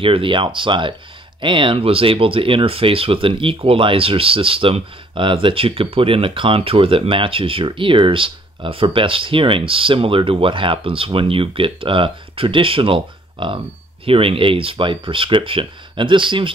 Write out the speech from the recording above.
Hear the outside, and was able to interface with an equalizer system that you could put in a contour that matches your ears for best hearing, similar to what happens when you get traditional hearing aids by prescription. And this seems